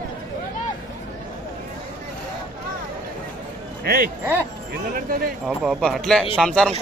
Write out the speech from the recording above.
అబ్బా అబ్బా, అట్లే సంసారం.